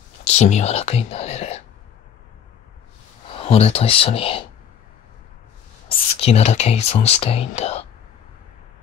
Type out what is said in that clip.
君は楽になれる。俺と一緒に好きなだけ依存していいんだ。